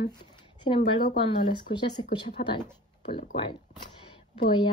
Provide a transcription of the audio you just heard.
Sin embargo, cuando lo escuchas se escucha fatal, por lo cual voy a